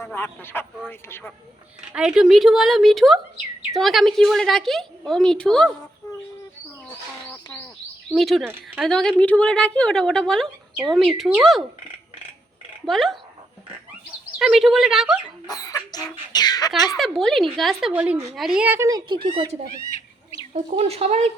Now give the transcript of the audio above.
আর একটু মিঠু বলো, মিঠু। তোমাকে আমি কি বলে ডাকি? ও মিঠু, মিঠু না, আমি তোমাকে মিঠু বলে ডাকি, ওটা ওটা বলো। ও মিঠু বলো। হ্যাঁ, মিঠু বলে ডাকো। কাজটা বলিনি, কাজটা বলিনি। আর ইয়ে এখানে কি কি করছে দেখো, ওই কোন সবাই।